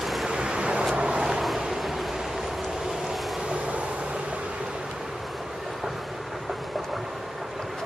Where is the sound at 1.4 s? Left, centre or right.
Centre.